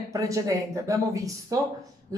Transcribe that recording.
Precedente abbiamo visto.